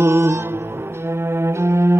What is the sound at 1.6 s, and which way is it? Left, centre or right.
Cello, right.